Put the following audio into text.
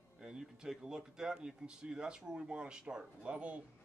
And you can take a look at that and you can see that's where we want to start. Level.